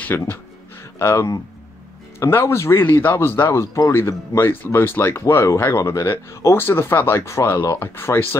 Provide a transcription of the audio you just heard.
And that was really, that was probably the most like, whoa, hang on a minute. Also the fact that I cry a lot. I cry so